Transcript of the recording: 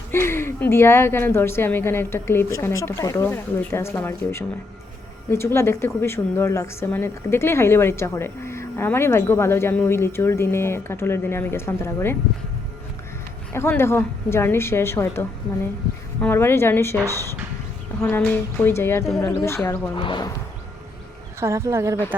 দিয়া এখানে ধরছে, আমি এখানে একটা ক্লিপ, এখানে একটা ফটো লইতে আসলাম আর কি। ওই সময় লিচুগুলা দেখতে খুবই সুন্দর লাগছে, মানে দেখলেই খাইলে ইচ্ছা করে। আর আমারই ভাগ্য ভালো যে আমি ওই লিচুর দিনে, কাঁঠালের দিনে আমি গেছিলাম তারা করে। এখন দেখো জার্নি শেষ হয়তো, মানে আমার বাড়ির জার্নি শেষ। এখন আমি কই যাই আর তোমরা লোকে শেয়ার করবো। দাঁড়াও, খারাপ লাগে বেটা।